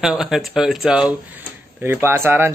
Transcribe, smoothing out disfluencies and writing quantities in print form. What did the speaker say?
Jauh-jauh dari pasaran.